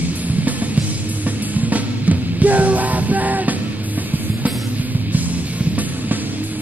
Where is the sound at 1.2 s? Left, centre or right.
Right.